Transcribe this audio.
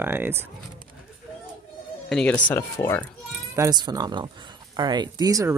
Guys. And you get a set of 4. That is phenomenal. All right, these are